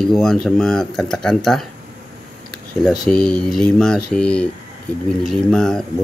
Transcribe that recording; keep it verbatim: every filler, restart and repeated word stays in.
Iguan sa mga kanta-kanta. Sila si Lima, si Edwin Lima.